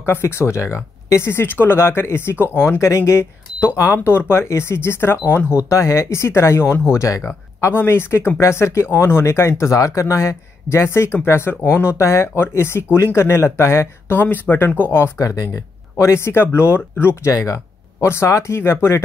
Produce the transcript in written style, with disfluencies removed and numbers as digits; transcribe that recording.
का फिक्स हो जाएगा। एसी स्विच को लगाकर एसी को ऑन करेंगे तो आमतौर पर एसी जिस तरह ऑन होता है इसी तरह ही ऑन हो जाएगा। अब हमें इसके कंप्रेसर के ऑन होने का इंतज़ार करना है। जैसे ही कंप्रेसर ऑन होता है और एसी कूलिंग करने लगता है तो हम इस बटन को ऑफ कर देंगे और एसी का ब्लोअर रुक जाएगा और साथ ही वेपोरेटर।